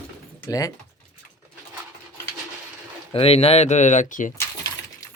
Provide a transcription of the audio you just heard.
એટલે હવે નાયે ધોયે રાખીએ.